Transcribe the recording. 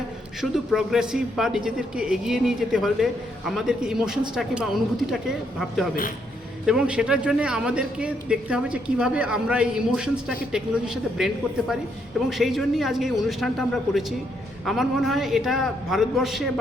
শুধু প্রগ্রেসিভ বা নিজেদেরকে এগিয়ে নিয়ে যেতে হলে আমাদেরকে ইমোশনসটাকে বা অনুভূতিটাকে ভাবতে হবে এবং সেটার জন্যে আমাদেরকে দেখতে হবে যে কীভাবে আমরা এই ইমোশনসটাকে টেকনোলজির সাথে ব্লেন্ড করতে পারি এবং সেই জন্যই আজকে এই অনুষ্ঠানটা আমরা করেছি। আমার মনে হয় এটা ভারতবর্ষে।